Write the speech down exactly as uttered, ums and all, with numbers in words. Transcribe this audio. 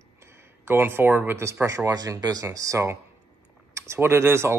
going forward with this pressure washing business. So it's what it is. I'll